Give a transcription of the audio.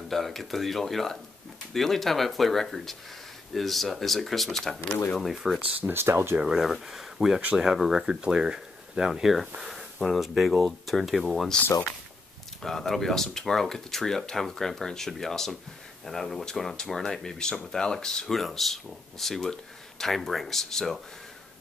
Get the, you know, the only time I play records is at Christmas time, really only for its nostalgia or whatever. We actually have a record player down here, one of those big old turntable ones, so that'll be awesome. Tomorrow we'll get the tree up. Time with grandparents should be awesome. And I don't know what's going on tomorrow night. Maybe something with Alex. Who knows? We'll see what time brings. So.